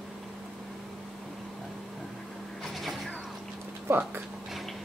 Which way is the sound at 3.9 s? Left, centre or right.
Right.